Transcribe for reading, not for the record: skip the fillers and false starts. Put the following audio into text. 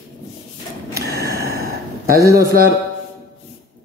Əziz dostlar,